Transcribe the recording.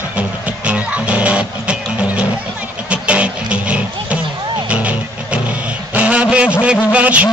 I've been thinking about you.